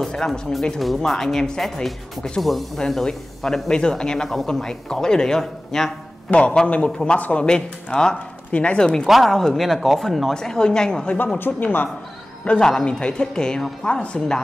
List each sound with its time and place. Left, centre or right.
0.3 s a woman's voice: centre
6.3 s speech: centre
7.4 s a woman's voice: centre
9.0 s speech: centre
10.3 s a woman's voice: centre
11.6 s speech: left
12.4 s a woman's voice: centre